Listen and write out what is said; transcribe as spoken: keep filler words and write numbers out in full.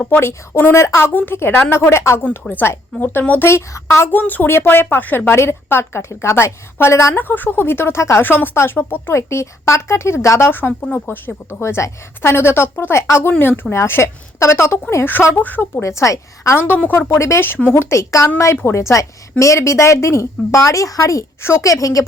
পরই উনুনের আগুন থেকে রান্নাঘরে আগুন ধরে যায়। মুহূর্তের মধ্যেই আগুন ছড়িয়ে পড়ে পাশের বাড়ির পাটকাঠির গাদায়। ফলে রান্নাঘর সহ ভিতরে থাকা সমস্ত আসবাবপত্র, একটি পাটকাঠির গাদা সম্পূর্ণ ভস্মীভূত হয়ে যায়। স্থানীয়দের তৎপরতায় আগুন নিয়ন্ত্রণে আসে, তবে ততক্ষণে সর্বস্ব পুড়ে ছাই। আনন্দমুখর পরিবেশ মুহূর্তেই কান্নায় ভরে যায়। মেয়ের বিদায়ের দিনই বাড়ি হারিয়ে শোকে ভেঙে।